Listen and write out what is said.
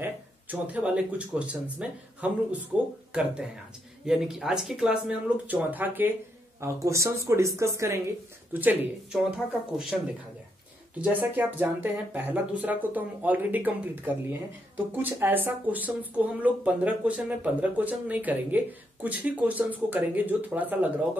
चौथे वाले कुछ क्वेश्चंस में हम लोग उसको करते हैं आज, यानी कि आज की क्लास में हम लोग चौथा के क्वेश्चंस को डिस्कस करेंगे। तो चलिए चौथा का क्वेश्चन देखा जाए। तो जैसा कि आप जानते हैं पहला दूसरा को तो हम ऑलरेडी कंप्लीट कर लिए हैं, तो कुछ ऐसा क्वेश्चंस को हम लोग 15 क्वेश्चन में 15 क्वेश्चन नहीं करेंगे, कुछ ही क्वेश्चंस को करेंगे जो थोड़ा सा लग रहा होगा।